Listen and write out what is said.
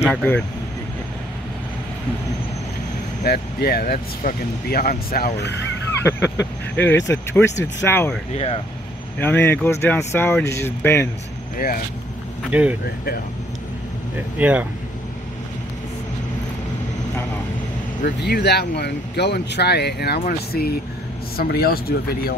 Not good. That's fucking beyond sour. It's a twisted sour. Yeah. You know what I mean? It goes down sour and it just bends. Yeah. Dude. Yeah. Yeah. Uh-oh. Review that one. Go and try it, and I want to see somebody else do a video.